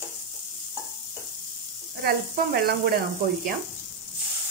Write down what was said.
ഒരല്പം വെള്ളം കൂടെ നമുക്ക് ഒഴിക്കാം.